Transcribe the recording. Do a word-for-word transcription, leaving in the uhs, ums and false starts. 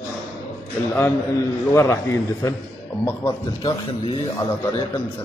الآن وين راح يندفن؟ مقبرة الكرخ اللي على طريق.